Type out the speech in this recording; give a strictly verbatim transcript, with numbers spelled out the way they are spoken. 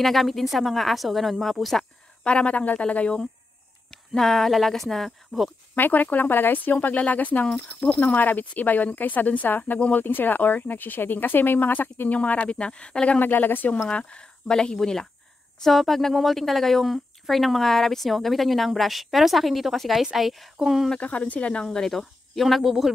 Ginagamit din sa mga aso, ganun, mga pusa, para matanggal talaga yung nalalagas na buhok. May correct ko lang pala guys, yung paglalagas ng buhok ng mga rabbits, iba yon kaysa dun sa nagmumolting sila or nagsishedding. Kasi may mga sakit din yung mga rabbit na talagang naglalagas yung mga balahibo nila. So, pag nagmumolting talaga yung fur ng mga rabbits nyo, gamitan nyo ng brush. Pero sa akin dito kasi guys, ay kung nagkakaroon sila ng ganito, yung nagbubuhol.